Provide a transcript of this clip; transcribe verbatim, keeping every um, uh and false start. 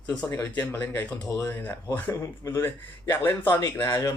ซื้อ Sonic Origin มาเล่นกับไอ้ controller นี่แหละ เพราะว่า ไม่รู้เลย อยากเล่น Sonic นะฮะช่วง